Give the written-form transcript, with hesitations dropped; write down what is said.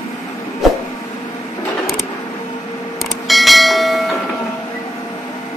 (no speech)